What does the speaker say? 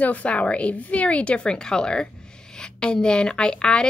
Flower a very different color. And then I added